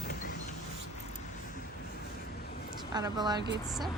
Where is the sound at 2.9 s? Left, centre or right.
Centre.